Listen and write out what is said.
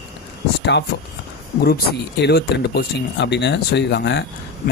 Staff group C 72 posting அப்படின்னு சொல்லியிருக்காங்க.